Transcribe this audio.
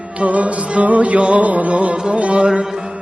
Tozlu yol olur.